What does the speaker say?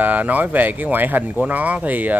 Nói về cái ngoại hình của nó thì.